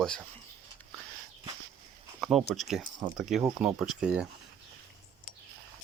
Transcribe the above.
Кнопочки, отакі кнопочки є.